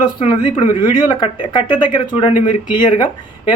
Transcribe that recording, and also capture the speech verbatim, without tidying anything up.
వస్తున్నది. ఇప్పుడు మీరు వీడియోలో కట్టె కట్టె దగ్గర చూడండి మీరు క్లియర్గా.